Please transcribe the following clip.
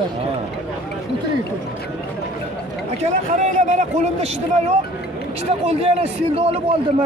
O'tiring. Akalar, qaranglar, mana qo'limda hech nima yo'q. Ikkita qo'lda yana selni olib oldim.